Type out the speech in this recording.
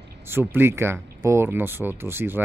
Suplica por nosotros. Israel.